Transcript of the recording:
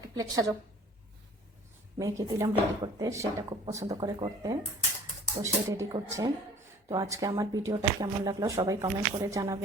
Plate সাজাও। মেয়েকে দিলাম রেডি করতে, সেটা খুব পছন্দ করে করতে, তো সে রেডি করছে। তো আজকে আমার ভিডিওটা কেমন লাগলো সবাই কমেন্ট করে জানাবে।